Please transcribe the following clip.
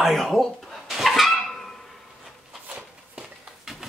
I hope.